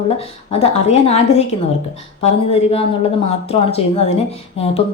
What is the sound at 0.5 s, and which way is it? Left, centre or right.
Speech, left.